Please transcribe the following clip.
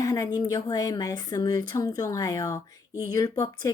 하나님 여호와의 말씀을 청종하여 이 율법책.